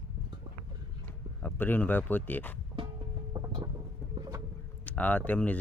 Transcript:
આ પ્રવીણભાઈ પોતે, આ તેમની.